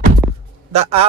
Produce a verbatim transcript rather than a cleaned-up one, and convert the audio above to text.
The